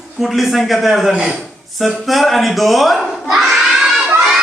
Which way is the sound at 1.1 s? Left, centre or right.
Centre.